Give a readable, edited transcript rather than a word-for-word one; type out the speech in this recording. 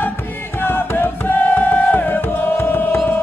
Meu zelo.